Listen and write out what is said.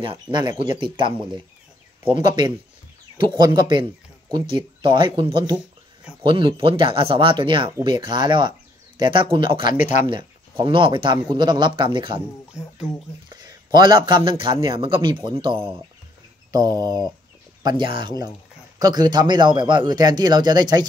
เนี่ยนั่นแหละคุณจะติดกรรมหมดเลย ผมก็เป็น ทุกคนก็เป็นคุณจิตต่อให้คุณพ้นทุกข์พ้นหลุดพ้นจากอาสวะตัวเนี้ยอุเบกขาแล้วอะแต่ถ้าคุณเอาขันไปทำเนี่ยของนอกไปทำคุณก็ต้องรับกรรมในขัน ถูกฮะ พอรับกรรมทั้งขันเนี่ยมันก็มีผลต่อปัญญาของเรา ก็คือทำให้เราแบบว่าแทนที่เราจะได้ใช้